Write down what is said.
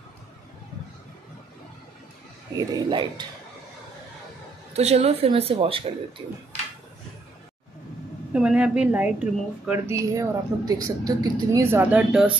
ये रही लाइट। तो चलो फिर मैं इसे वॉश कर लेती हूँ। तो मैंने अभी लाइट रिमूव कर दी है और आप लोग देख सकते हो कितनी ज़्यादा डस्ट।